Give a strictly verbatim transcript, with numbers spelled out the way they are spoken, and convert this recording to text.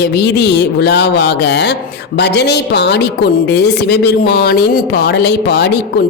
வீதி உலாவாக பஜனை பாடிக்கொண்டு சிவபெருமானின் பாடலை பாடிக்கொண்டு.